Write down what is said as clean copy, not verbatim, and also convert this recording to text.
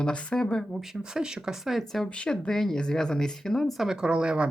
На себе. В общем, все, що касається вообще день, зв'язаний з фінансами, королева.